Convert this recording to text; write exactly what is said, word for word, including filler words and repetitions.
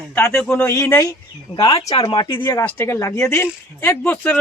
তাতে কোনো ই নেই। গাছ আর মাটি দিয়ে গাছটাকে লাগিয়ে দিন, এক বছরের।